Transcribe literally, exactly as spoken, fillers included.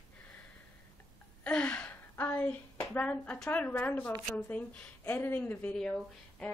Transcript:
Uh, I ran. I tried to rant about something, editing the video, and.